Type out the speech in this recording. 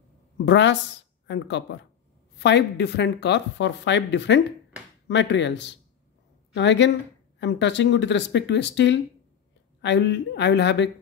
brass and copper. 5 different curves for 5 different materials. Now again, I am touching it with respect to a steel. I will have a